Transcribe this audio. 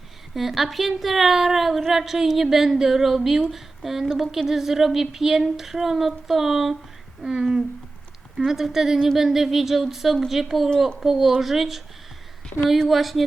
A piętra raczej nie będę robił, no bo kiedy zrobię piętro, no to wtedy nie będę wiedział, co gdzie położyć. No i właśnie.